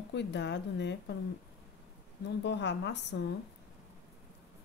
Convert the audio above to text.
Cuidado, né, para não borrar a maçã.